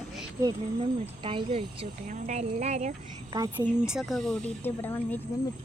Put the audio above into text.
ഇരുന്ന് മിഠായി കഴിച്ചു കേട്ടോ. ഞങ്ങളുടെ എല്ലാവരും കസിൻസൊക്കെ കൂടിയിട്ട് ഇവിടെ വന്നിരുന്ന്.